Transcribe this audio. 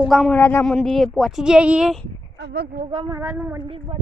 ગોગા મહારાજના મંદિરે પહોંચી જઈએ. હવે ગોગા મહારાજનું મંદિર.